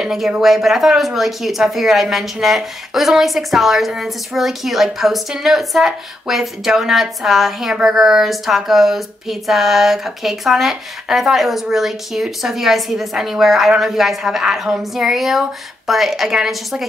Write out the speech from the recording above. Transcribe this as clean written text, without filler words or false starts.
In a giveaway, but I thought it was really cute, so I figured I'd mention it. It was only $6, and it's this really cute like post-it note set with donuts, hamburgers, tacos, pizza, cupcakes on it, and I thought it was really cute. So if you guys see this anywhere, I don't know if you guys have at homes near you, but again, it's just like a